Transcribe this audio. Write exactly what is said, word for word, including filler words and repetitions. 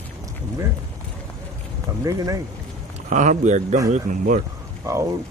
समझे समझे कि नहीं? हाँ हाँ भैया, एकदम एक नंबर। और।